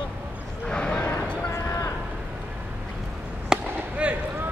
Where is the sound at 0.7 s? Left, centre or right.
Centre.